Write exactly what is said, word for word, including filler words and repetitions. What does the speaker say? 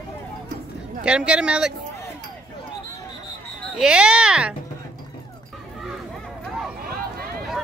Get him, get him, Alex. Yeah.